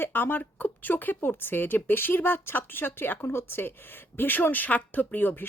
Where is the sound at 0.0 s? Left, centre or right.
Left.